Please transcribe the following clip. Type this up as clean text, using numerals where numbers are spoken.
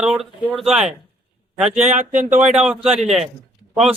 Road जो आहे ह्याची अत्यंत वाईट अवस्था झालेली आहे. पाऊस.